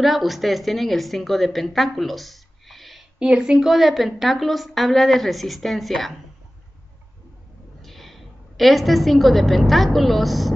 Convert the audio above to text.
Ustedes tienen el 5 de pentáculos. Y el 5 de pentáculos habla de resistencia. Este 5 de pentáculos